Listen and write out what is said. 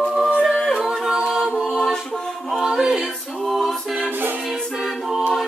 Волею жалобочку, Ісусе, мій синочку.